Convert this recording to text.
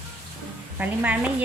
ปริมาณไม่เย